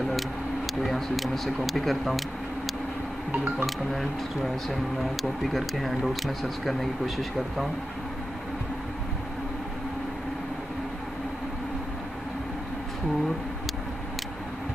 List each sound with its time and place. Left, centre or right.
0.7 s speech: centre
3.3 s speech: right
3.6 s speech: centre